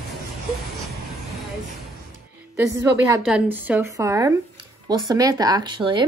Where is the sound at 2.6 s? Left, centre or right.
Centre.